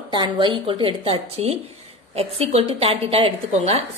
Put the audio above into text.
Tan y equal to எடுத்தாச்சு. X equal to tan theta எடுத்துக்கோங்க.